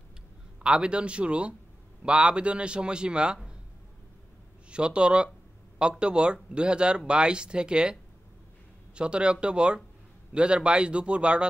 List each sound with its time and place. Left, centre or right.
0.6 s a man's voice: centre
4.6 s a man's voice: centre